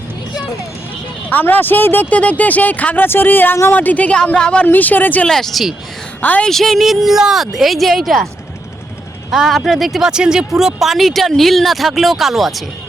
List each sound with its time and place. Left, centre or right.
1.3 s speech: left
5.2 s speech: centre
9.3 s speech: centre